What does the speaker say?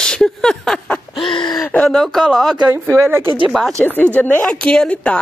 Eu não coloco, eu enfio ele aqui debaixo. Esses dias nem aqui ele tá.